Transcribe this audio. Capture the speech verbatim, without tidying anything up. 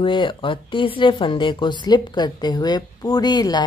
हुए और तीसरे फंदे को स्लिप करते हुए पूरी लाइन।